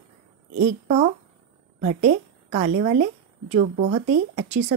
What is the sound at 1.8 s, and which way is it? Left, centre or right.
A woman's voice, centre.